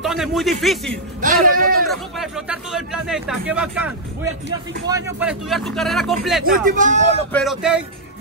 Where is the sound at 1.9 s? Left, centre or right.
Centre.